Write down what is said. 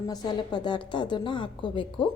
ಮಸಾಲೆ ಪದಾರ್ಥ, ಅದನ್ನು ಹಾಕ್ಕೋಬೇಕು.